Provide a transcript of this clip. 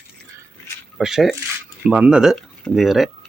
പക്ഷേ വന്നത് വേറെ.